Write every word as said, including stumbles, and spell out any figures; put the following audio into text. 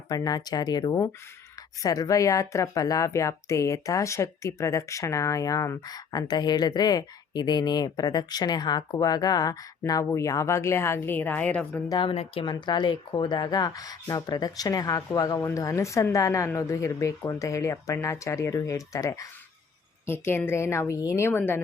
ಅಪ್ಪಣ್ಣಾಚಾರ್ಯರು. ಸರ್ವಯಾತ್ರ ಫಲಾವ್ಯಾಪ್ತೆ ಯಥಾಶಕ್ತಿ ಪ್ರದಕ್ಷಿಣಾಯಾಮ್ ಅಂತ ಹೇಳಿದ್ರೆ ಇದೇನೇ. ಪ್ರದಕ್ಷಿಣೆ ಹಾಕುವಾಗ ನಾವು ಯಾವಾಗಲೇ ಆಗಲಿ ರಾಯರ ವೃಂದಾವನಕ್ಕೆ ಮಂತ್ರಾಲಯಕ್ಕೆ ಹೋದಾಗ ನಾವು ಪ್ರದಕ್ಷಿಣೆ ಹಾಕುವಾಗ ಒಂದು ಅನುಸಂಧಾನ ಅನ್ನೋದು ಇರಬೇಕು ಅಂತ ಹೇಳಿ ಅಪ್ಪಣ್ಣಾಚಾರ್ಯರು ಹೇಳ್ತಾರೆ. ಏಕೆಂದರೆ ನಾವು ಏನೇ ಒಂದು ಅನು.